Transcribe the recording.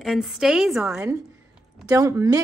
and stays on. Don't mix.